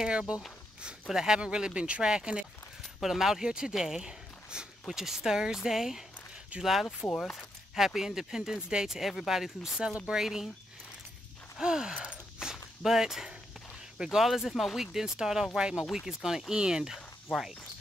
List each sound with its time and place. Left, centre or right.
0.0 s speech: centre
3.0 s speech: centre
11.6 s speech: centre
12.4 s walk: centre
13.9 s speech: centre
14.9 s speech: centre
16.9 s a sound: centre